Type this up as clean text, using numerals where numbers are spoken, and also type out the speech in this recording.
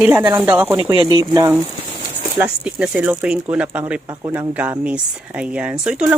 Nilhan na lang daw ako ni Kuya Dave ng plastic na cellophane ko na pang-repack ko ng gamis. Ayan. So ito lang.